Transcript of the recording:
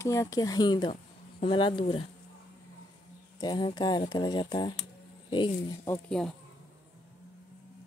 Aqui ainda, ó. Como ela dura. Até arrancar ela, que ela já tá feinha. Ó, aqui, ó.